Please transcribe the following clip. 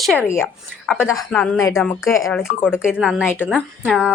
Share ചെയ്യുക. അപ്പോൾ ഇതാ നന്നായിട്ട് നമുക്ക് ഇളക്കി കൊടുക്കുക. ഇത് നന്നായിട്ടൊന്ന്.